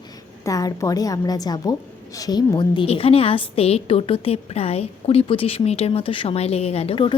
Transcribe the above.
তারপরে আমরা যাব সেই মন্দিরে। এখানে আসতে টোটোতে প্রায় 20-25 মিনিটের মতো সময় লেগে গেল। টোটো।